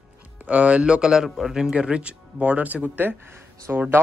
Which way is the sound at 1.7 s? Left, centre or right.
Centre.